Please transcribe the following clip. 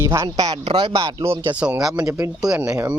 4,800 บาทรวมจะส่งครับ มันจะเป็นเปื้อนหน่อยเห็นไหม